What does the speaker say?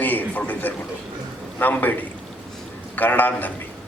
ಪ್ರೊಡ್ಯೂಸರ್ಗಳು ನಂಬೇಡಿ, Kannada Nambi.